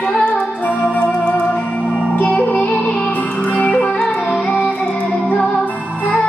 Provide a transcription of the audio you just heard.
君に言われると。